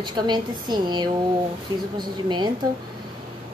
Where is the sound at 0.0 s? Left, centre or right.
Centre.